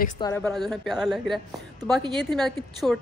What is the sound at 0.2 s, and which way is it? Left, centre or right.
A woman's voice, centre.